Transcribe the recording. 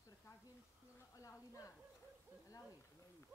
Para cá vemos pela. Olha ali na árvore. Olha ali.